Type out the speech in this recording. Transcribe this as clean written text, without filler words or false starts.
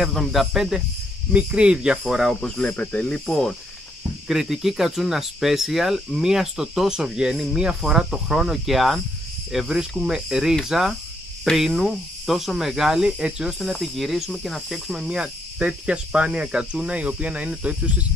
75, μικρή η διαφορά όπως βλέπετε. Λοιπόν, κρητική κατσούνα special, μία στο τόσο βγαίνει, μία φορά το χρόνο και αν βρίσκουμε ρίζα πρίνου τόσο μεγάλη, έτσι ώστε να τη γυρίσουμε και να φτιάξουμε μία τέτοια σπάνια κατσούνα η οποία να είναι το ύψος της.